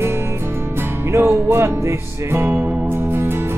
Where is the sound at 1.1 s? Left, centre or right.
Right.